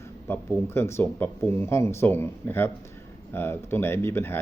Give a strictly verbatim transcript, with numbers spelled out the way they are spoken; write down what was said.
ปรับปรุงเครื่องส่ง ปรับปรุงห้องส่งนะครับ เอ่อตรงไหนมีปัญหา